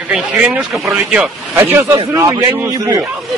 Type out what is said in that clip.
Какая-нибудь хернюшка пролетела. А что за взрывы, я не ебу.